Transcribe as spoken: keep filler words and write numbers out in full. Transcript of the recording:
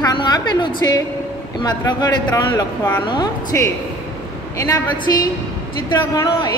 ખાનું આપેલું છે, એમાં ત્રગડે ત્રણ લખવાનો છે. એના પછી ચિત્ર ગણો.